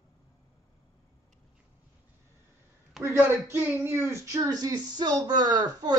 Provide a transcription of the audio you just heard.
We've got a game used jersey silver for